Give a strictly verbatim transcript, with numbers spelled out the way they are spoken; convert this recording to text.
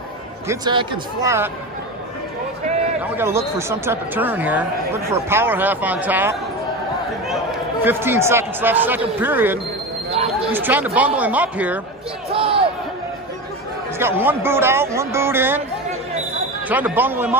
Gets Atkins flat. Now we got to look for some type of turn here. Looking for a power half on top. fifteen seconds left, second period. He's trying to bundle him up here. He's got one boot out, one boot in. Trying to bundle him up.